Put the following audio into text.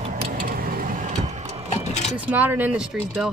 This Modern Industries bell